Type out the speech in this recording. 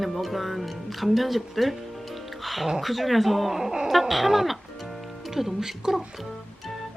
먹은 간편식들 그 중에서 딱 하나만. 근데 너무 시끄럽다.